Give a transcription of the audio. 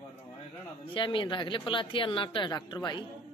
6 महीने रख ले, पलाथिया नाटा है डॉक्टर भाई।